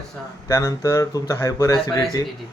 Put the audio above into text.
त्यानंतर तुमचा hyper acidity.